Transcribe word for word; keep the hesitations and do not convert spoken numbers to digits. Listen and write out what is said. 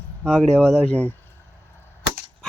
આગળ અવાજ આવશે અહીં.